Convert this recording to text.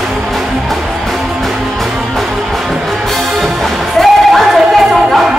這晚在街中偶。